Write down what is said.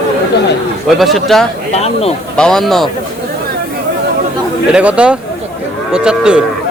ওই পাশেরটা? 52। 52। এটা কত? 75।